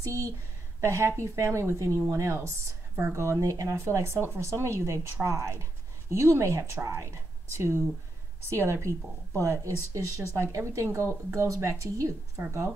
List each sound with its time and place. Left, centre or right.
0.0 s a woman's voice: right
9.9 s a woman's voice: right